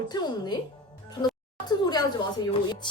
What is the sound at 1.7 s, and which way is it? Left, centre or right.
Speech, centre.